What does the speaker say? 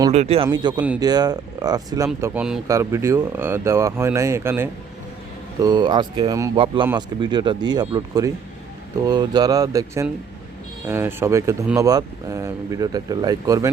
Already আমি যখন India আসছিলাম তখনকার ভিডিও দেওয়া হয় নাই এখানে। তো আজকে ভাবলাম আজকে ভিডিওটা দিয়ে আপলোড করি। তো যারা দেখছেন সবাইকে ধন্যবাদ। ভিডিওটা একটা লাইক করবেন।